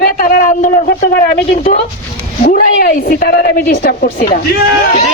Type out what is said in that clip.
তারা আন্দোলন করতে পারে, আমি কিন্তু ঘুরাই আইছি, তারা আমি ডিস্টার্ব করছি না।